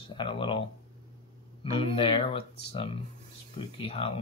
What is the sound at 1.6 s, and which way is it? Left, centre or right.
Speech, centre.